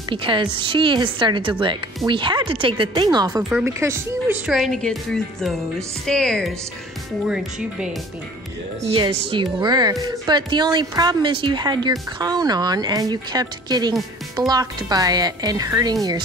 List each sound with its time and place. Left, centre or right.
0.1 s a woman's voice: centre
8.8 s a woman's voice: centre